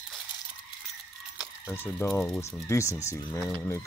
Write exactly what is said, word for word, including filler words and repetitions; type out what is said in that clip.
That's a dog with some decency, man. When it